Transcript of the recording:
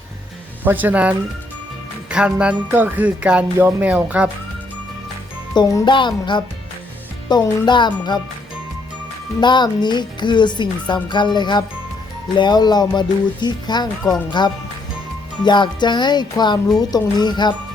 เพราะฉะนั้น คันนั้นก็คือการย้อมแมวครับ ตรงด้ามครับ ตรงด้ามครับ ด้ามนี้คือสิ่งสำคัญเลยครับ แล้วเรามาดูที่ข้างกล่องครับ อยากจะให้ความรู้ตรงนี้ครับ